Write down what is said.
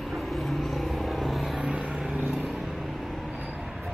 (no speech)